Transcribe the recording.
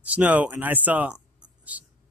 Snow, and I saw.